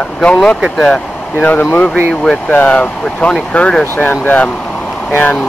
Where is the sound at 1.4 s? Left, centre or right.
Left.